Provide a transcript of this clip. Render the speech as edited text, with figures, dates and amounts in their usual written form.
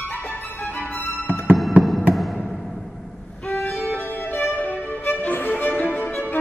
(no speech)